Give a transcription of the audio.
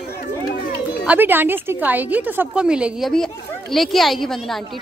अभी डांडिया स्टिक आएगी तो सबको मिलेगी, अभी लेके आएगी वंदना आंटी।